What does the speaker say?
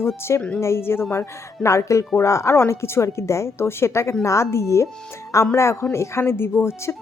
হচ্ছে এই যে তোমার নারকেল কোড়া আর অনেক কিছু আর কি দেয়। তো সেটাকে না দিয়ে আমরা এখন এখানে দিব হচ্ছে।